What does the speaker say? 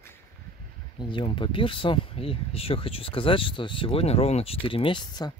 Идем по пирсу. И еще хочу сказать, что сегодня ровно 4 месяца.